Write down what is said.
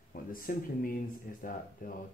What this simply means is that there are